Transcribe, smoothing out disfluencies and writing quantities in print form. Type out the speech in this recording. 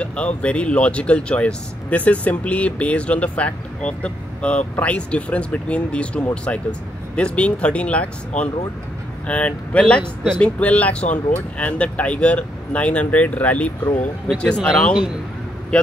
A very logical choice. This is simply based on the fact of the price difference between these two motorcycles. This being 13 lakhs on road and 12 lakhs, this being 12 lakhs on road, and the Tiger 900 Rally Pro, which is around, 19. Yeah,